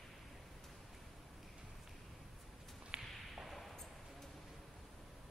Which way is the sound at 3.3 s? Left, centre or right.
Centre.